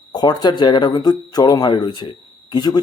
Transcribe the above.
খরচার জায়গাটাও কিন্তু চরম হারে রয়েছে। কিছু কিছু।